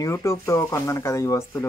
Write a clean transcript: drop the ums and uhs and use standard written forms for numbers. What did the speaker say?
యూట్యూబ్తో కొన్నాను కదా ఈ వస్తువులు.